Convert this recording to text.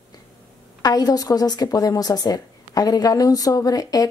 Hay dos cosas que podemos hacer. Agregarle un sobre